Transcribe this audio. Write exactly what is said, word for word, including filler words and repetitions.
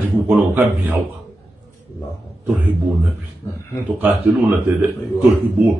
Jigin u kɔnɔ, u ka bin aw kan. Turhibuna bi tuqatiluna tɛ dɛ, turhibun.